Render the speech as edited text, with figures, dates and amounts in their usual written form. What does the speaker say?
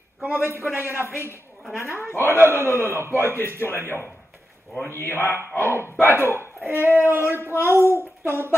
Comment veux-tu qu'on aille en Afrique? À la nage? Oh non, non, non, non, non, pas question d'avion. On ira en bateau. Et on le prend où, ton